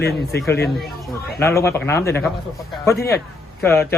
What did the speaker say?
รินทร์ศรีครินทร์นะลงมาปากน้ำด้วยนะครับ เพราะที่เนี่ยจะ